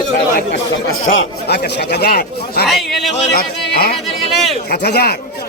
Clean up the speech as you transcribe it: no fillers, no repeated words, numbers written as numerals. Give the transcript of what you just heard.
500, 500, আচ্ছা 7000, 7000।